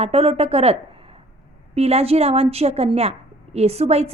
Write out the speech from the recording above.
लाटलोट करत पिलाजीरावांची कन्या येसुबाईचं.